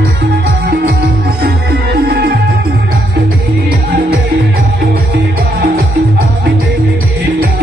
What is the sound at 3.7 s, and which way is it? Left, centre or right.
Music, right.